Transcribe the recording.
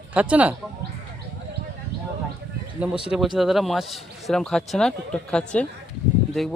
খাচ্ছে না? 3 নম্বর সিটে বলছে দাদারা মাছ সেরকম খাচ্ছে না, টুকটাক খাচ্ছে। দেখবো।